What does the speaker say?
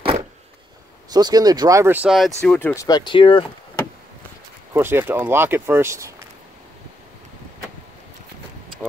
So let's get in the driver's side, see what to expect here. Of course, you have to unlock it first.